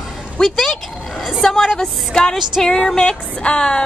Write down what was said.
We think somewhat of a Scottish Terrier mix.